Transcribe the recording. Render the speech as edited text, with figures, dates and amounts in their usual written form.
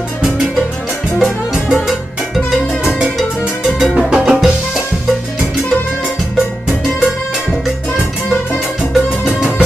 (no speech)